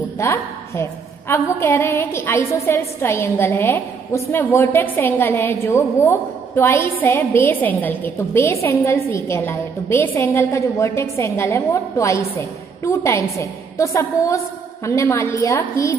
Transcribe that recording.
होता है। अब वो कह रहे हैं कि आइसोसेल्स ट्राइंगल है, उसमें वर्टेक्स एंगल है जो वो ट्वाइस है बेस एंगल के, तो बेस एंगल ये कहलाए, तो बेस एंगल का जो वर्टेक्स एंगल है वो ट्वाइस है, 2 टाइम्स है। तो सपोज हमने मान लिया कि